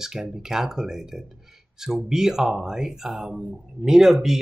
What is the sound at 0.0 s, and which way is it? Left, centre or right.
Speech, centre.